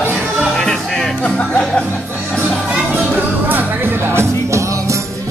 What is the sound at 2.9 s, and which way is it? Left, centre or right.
Music, right.